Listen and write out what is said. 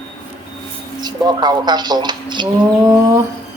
บ่เข้าครับผม โอ้